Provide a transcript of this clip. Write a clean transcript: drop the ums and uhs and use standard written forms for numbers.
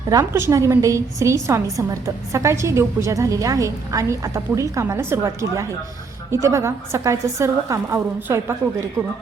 रामकृष्ण हरी मंडळी, श्री स्वामी समर्थ. सकाळची देवपूजा झालेली आहे आणि आता पुढील कामाला सुरुवात केली आहे. इथे बघा, सकाळचं सर्व काम आवरून, स्वयंपाक वगैरे करून.